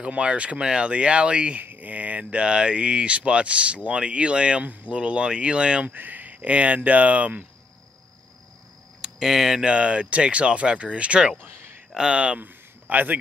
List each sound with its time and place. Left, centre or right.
0.0 s speech: right
1.6 s speech: right
5.9 s speech: right
9.0 s speech: centre
9.7 s speech: right
11.3 s a sound: right
11.9 s speech: centre
12.4 s a sound: right